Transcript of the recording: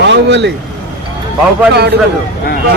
Baahubali. Baahubali.